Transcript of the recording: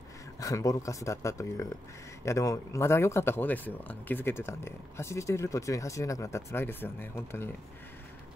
ボロカスだったという。いや、でも、まだ良かった方ですよ。気づけてたんで。走ってる途中に走れなくなったら辛いですよね、本当に。